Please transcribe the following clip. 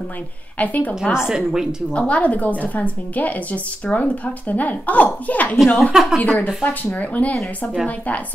Lane. I think a lot sitting waiting too long. A lot of the goals defensemen get is just throwing the puck to the net. And, oh yeah, you know, either a deflection or it went in or something like that.